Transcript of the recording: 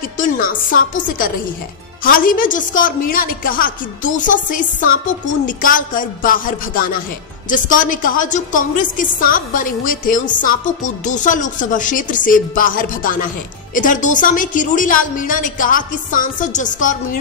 की तुलना सांपों से कर रही है। हाल ही में जसकौर मीणा ने कहा कि दौसा से सांपों को निकालकर बाहर भगाना है। जसकौर ने कहा, जो कांग्रेस के सांप बने हुए थे उन सांपों को दौसा लोकसभा क्षेत्र से बाहर भगाना है। इधर दौसा में किरोड़ी लाल मीणा ने कहा कि सांसद जसकौर मीणा।